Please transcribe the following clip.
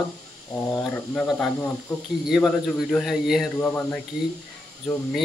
और मैं बता दूं आपको कि ये वाला जो वीडियो है ये है रुआबांधा की जो मेन।